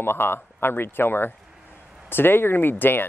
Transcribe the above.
Omaha. I'm Reed Killmer. Today you're going to meet Dan.